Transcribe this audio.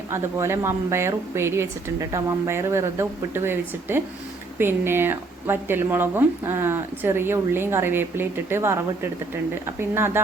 അതുപോലെ മമ്പയർ ഉപ്പേരി വെച്ചിട്ടുണ്ട് കേട്ടോ. മമ്പയർ വെറുതെ ഉപ്പിട്ട് വേവിച്ചിട്ട് പിന്നെ വറ്റൽമുളകും ചെറിയ ഉള്ളിയും കറിവേപ്പിലയും ഇട്ടിട്ട് വറവിട്ടെടുത്തിട്ടുണ്ട്. അപ്പോൾ ഇന്ന്.